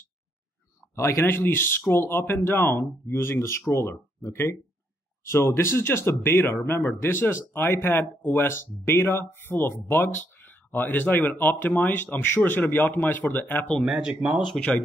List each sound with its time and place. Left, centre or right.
0.9 s speech: left
13.6 s speech: centre
13.9 s speech: centre